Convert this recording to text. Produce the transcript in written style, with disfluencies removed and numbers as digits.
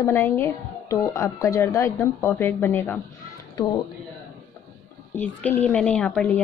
बनाएंगे तो आपका जर्दा एकदम परफेक्ट बनेगा। तो इसके लिए मैंने यहाँ पर लिया।